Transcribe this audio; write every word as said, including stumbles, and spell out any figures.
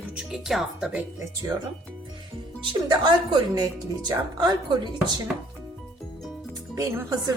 Buçuk iki hafta bekletiyorum. Şimdi alkolünü ekleyeceğim. Alkolü için benim hazır.